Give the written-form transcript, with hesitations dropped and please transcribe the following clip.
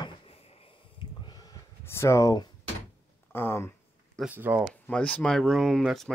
So, this is all this is my room. That's my